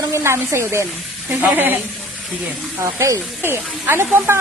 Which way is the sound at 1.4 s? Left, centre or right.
Right.